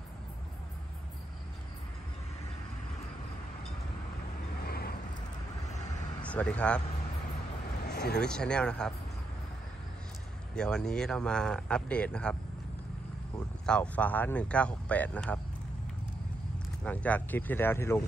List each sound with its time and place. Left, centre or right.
4.6 s vehicle: left
6.2 s speech: centre
7.8 s a sound: left
8.2 s speech: centre
10.5 s speech: centre
13.7 s speech: centre
16.8 s speech: centre